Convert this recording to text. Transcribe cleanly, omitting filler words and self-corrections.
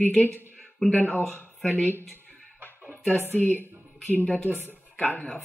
Wickelt und dann auch verlegt, dass die Kinder das gar nicht auf.